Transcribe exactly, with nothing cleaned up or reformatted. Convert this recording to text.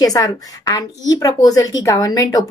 చేశారు. అండ్ ఈ ప్రపోజల్ కి గవర్నమెంట్.